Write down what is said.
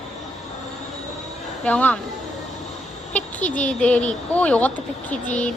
명함 패키지들이 있고 요거트 패키지.